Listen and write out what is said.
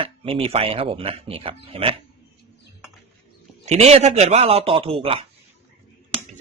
ไม่มีไฟครับผมนะนี่ครับเห็นไหม ทีนี้ถ้าเกิดว่าเราต่อถูกล่ะ